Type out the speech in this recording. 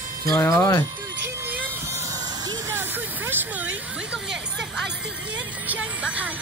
Trời ơi. Từ thiên nhiên. Dina Cool Fresh mới với công nghệ Safe Ice tự nhiên, chanh bạc hà.